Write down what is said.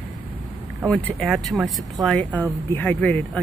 I want to add to my supply of dehydrated